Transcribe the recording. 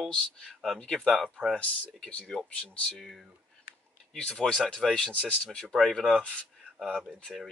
You give that a press, it gives you the option to use the voice activation system if you're brave enough. In theory.